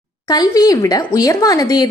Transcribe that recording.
கல்வியை விட உயர்வானது.